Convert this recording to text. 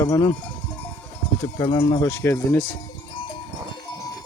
Zamanın YouTube kanalına hoş geldiniz.